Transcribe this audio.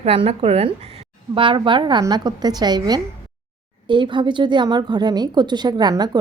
রান্না করেন, বারবার রান্না করতে চাইবেন। এইভাবে যদি আমার ঘরে আমি কচু শাক রান্না